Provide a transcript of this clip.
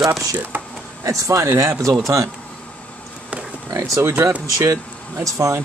Drop shit. That's fine. It happens all the time. Right? So we dropping shit. That's fine.